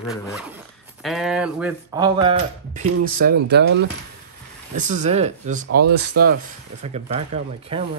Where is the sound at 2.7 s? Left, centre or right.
Right.